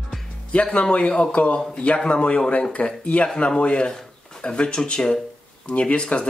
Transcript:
Jak na moje oko, jak na moją rękę i jak na moje wyczucie, niebieska.